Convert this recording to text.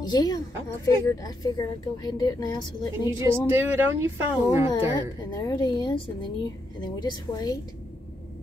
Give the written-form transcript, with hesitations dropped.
Yeah, okay. I figured I'd go ahead and do it now. So let me you just do it on your phone right there. And there it is. And then we just wait.